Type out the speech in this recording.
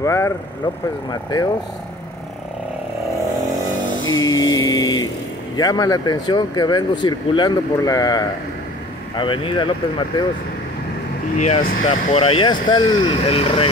López Mateos y llama la atención que vengo circulando por la avenida López Mateos y hasta por allá está el